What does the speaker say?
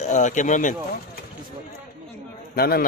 Cameraman. Nang nang.